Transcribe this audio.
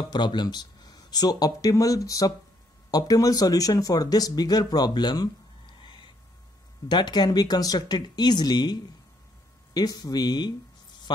Problems. So optimal solution for this bigger problem that can be constructed easily if we